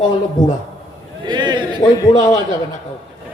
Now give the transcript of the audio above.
হলো বুড়া, ওই বুড়া হওয়া যাবে না কাউকে।